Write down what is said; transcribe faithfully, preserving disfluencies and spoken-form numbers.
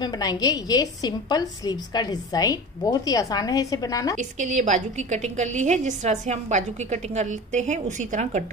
में बनाएंगे ये सिंपल स्लीव्स का डिजाइन। बहुत ही आसान है इसे बनाना। इसके लिए बाजू की कटिंग कर ली है, जिस तरह से हम बाजू की कटिंग कर लेते हैं उसी तरह कट।